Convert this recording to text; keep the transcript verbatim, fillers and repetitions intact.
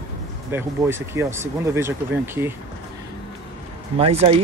Derrubou isso aqui, ó. Segunda vez já que eu venho aqui. Mas aí